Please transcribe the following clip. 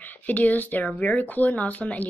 videos. They are very cool and awesome, and